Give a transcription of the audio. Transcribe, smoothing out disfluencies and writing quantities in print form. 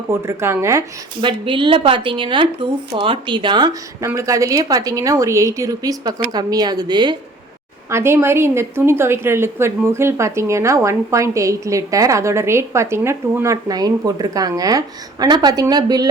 போட்டிருக்காங்க. பட் பில்லில் பார்த்தீங்கன்னா 240 தான். நம்மளுக்கு அதுலேயே பார்த்தீங்கன்னா ஒரு 80 ருபீஸ் பக்கம் கம்மியாகுது. அதே மாதிரி இந்த துணி துவைக்கிற லிக்விட் முகில் பார்த்தீங்கன்னா 1.8 லிட்டர், அதோட ரேட் பார்த்தீங்கன்னா 209 போட்டிருக்காங்க. ஆனால் பார்த்தீங்கன்னா பில்லில்